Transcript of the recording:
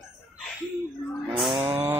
Oh.